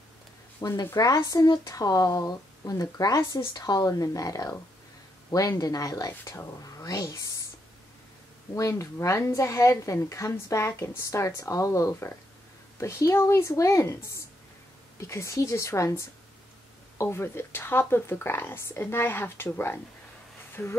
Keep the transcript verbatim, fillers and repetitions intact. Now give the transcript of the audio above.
When the grass in the tall, when the grass is tall in the meadow, Wind and I like to race. Wind runs ahead, then comes back and starts all over. But he always wins because he just runs over the top of the grass and I have to run through.